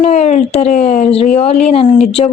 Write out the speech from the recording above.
ಹೇಳ್ತಾರೆ. ರಿಯಲಿ ನನ್ಗೆ ನಿಜ.